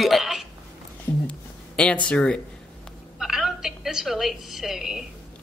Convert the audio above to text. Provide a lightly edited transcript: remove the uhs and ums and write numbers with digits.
Answer it. I don't think this relates to me.